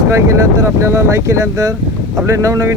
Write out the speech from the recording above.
Subscribe केल्यानंतर, आपल्याला like केल्यानंतर आपले नवनवीन.